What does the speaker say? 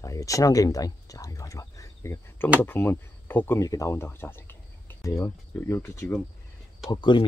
자, 이거 친환경입니다. 자, 이거 아주 이게 좀 더 보면 벗금이 이렇게 나온다. 자, 이렇게. 이렇게 지금 벗그름이.